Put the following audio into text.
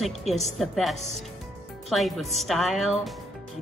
Is the best, played with style.